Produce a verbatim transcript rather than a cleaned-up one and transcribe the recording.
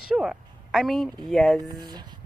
Sure. I mean, yes.